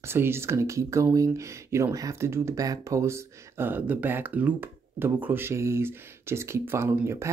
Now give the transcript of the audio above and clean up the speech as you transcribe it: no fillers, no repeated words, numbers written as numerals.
So you're just going to keep going. You don't have to do the back post, the back loop double crochets. Just keep following your pattern.